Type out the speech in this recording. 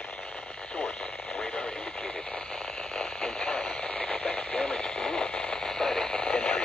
Source, radar indicated. Impact, expect damage to roofs, siding, and trees.